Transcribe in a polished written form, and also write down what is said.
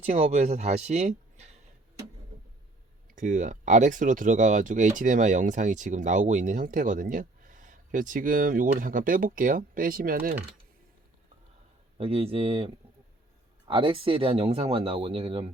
Switching hub에서 다시 그 RX로 들어가 가지고 HDMI 영상이 지금 나오고 있는 형태거든요. 그래서 지금 요거를 잠깐 빼볼게요. 빼시면은 여기 이제 RX에 대한 영상만 나오거든요. 그럼.